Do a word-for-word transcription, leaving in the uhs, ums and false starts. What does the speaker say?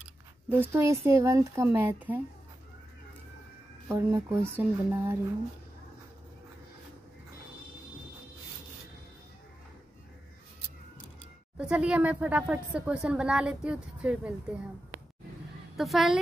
दोस्तों ये सेवन्थ का मैथ है और मैं क्वेश्चन बना रही हूँ। तो चलिए मैं फटाफट से क्वेश्चन बना लेती हूँ, फिर मिलते हैं। तो फाइनली।